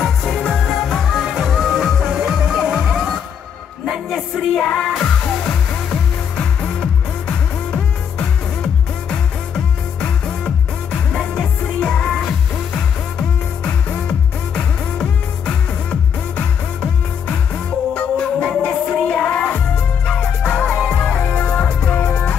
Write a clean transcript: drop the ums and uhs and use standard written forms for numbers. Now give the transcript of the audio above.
같이 놀아봐요. 난 예술이야. 난 예술이야. 난 예술이야.